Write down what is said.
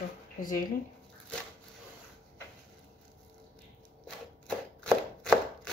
Зелень.